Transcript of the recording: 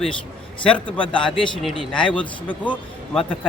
ಷರತ್ತುಬದ್ಧ ಆದೇಶ ನೀಡಿ ನ್ಯಾಯ ಒದಗಿಸಬೇಕು ಮತ್ತು.